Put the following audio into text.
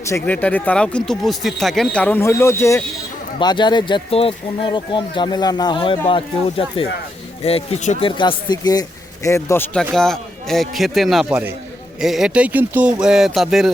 Secretary তারাও কিন্তু উপস্থিত থাকেন। কারণ হইল যে বাজারে যত কোনো রকম ঝামেলা না হয় বা কেউ যাতে কৃষকের কাছ থেকে 10 টাকা খেতে না পারে, এটাই কিন্তু তাদের।